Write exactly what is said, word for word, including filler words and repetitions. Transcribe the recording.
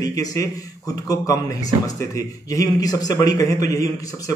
तरीके से खुद को कम नहीं समझते थे। यही उनकी सबसे बड़ी, कहें तो यही उनकी सबसे।